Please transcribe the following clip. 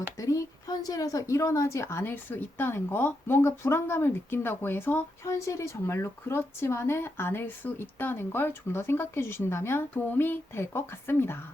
것들이 현실에서 일어나지 않을 수 있다는 거, 뭔가 불안감을 느낀다고 해서 현실이 정말로 그렇지만은 않을 수 있다는 걸 좀 더 생각해 주신다면 도움이 될 것 같습니다.